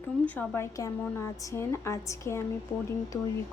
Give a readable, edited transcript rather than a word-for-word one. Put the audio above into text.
সবাই কেমন আছেন? আজকে আমি পুডিং তৈরি।